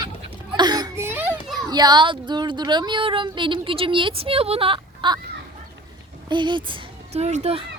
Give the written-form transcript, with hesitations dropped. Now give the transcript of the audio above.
Ya durduramıyorum. Benim gücüm yetmiyor buna. Aa. Evet, durdu.